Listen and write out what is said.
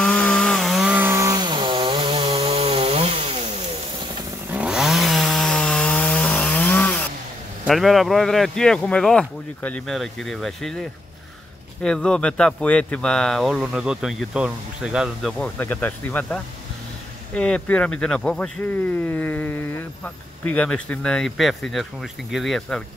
Καλημέρα Πρόεδρε, τι έχουμε εδώ; Πολύ καλημέρα κύριε Βασίλη. Εδώ μετά από αίτημα όλων εδώ των γειτόνων που στεγάζονται από τα καταστήματα, πήραμε την απόφαση, πήγαμε στην υπεύθυνη, ας πούμε, στην κυρία.